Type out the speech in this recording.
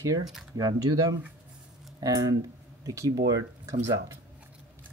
Here, you undo them and the keyboard comes out.